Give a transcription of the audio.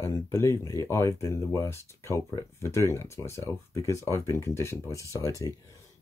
And believe me, I've been the worst culprit for doing that to myself, because I've been conditioned by society.